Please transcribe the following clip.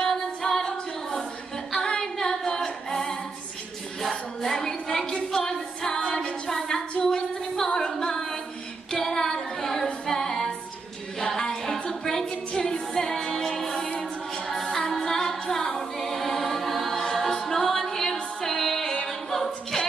Entitled to, but I never asked. So let me thank you for the time and try not to waste any more of mine. Get out of here fast. I hate to break it to you, babe, I'm not drowning. There's no one here to save and won't care.